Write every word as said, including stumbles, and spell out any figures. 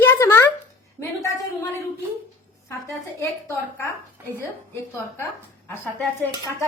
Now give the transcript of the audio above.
কি আছে মা? মেনুতে আছে রুমালি রুটি, সাথে আছে এক তরকা, এই যে এক তরকা, আর সাথে আছে কাঁচা।